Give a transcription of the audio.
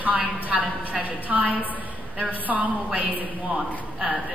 Time, talent, treasure, ties. There are far more ways in one.